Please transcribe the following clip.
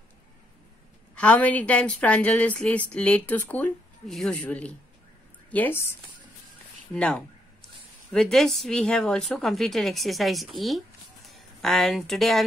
How many times Pranjal is late to school? Usually. Yes. Now, with this, we have also completed exercise E. And today I am